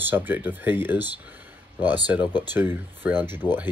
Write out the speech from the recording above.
Subject of heaters, like I said, I've got two 300 watt